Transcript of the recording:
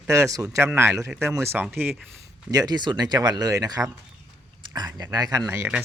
เตอร์ศูนย์จำหน่ายรถแทรกเตอร์มือสองที่ เยอะที่สุดในจังหวัดเลยนะครับ อยากได้คันไหนอยากได้